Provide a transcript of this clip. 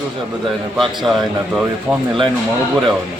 છે બધા એને પાક સહાયના, તો હવે ફોર્મની લાઈનમાં ઊભું રહેવાનું.